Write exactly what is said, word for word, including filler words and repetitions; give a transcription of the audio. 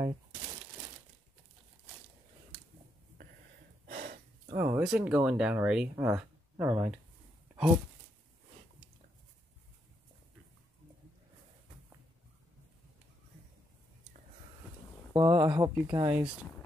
Oh, isn't going down already? Ah, never mind. Hope. Well, I hope you guys.